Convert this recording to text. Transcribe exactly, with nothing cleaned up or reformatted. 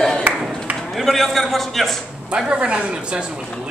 Anybody else got a question? Yes. My girlfriend has an obsession with